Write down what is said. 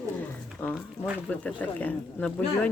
О, може бути таке. На бульйоні.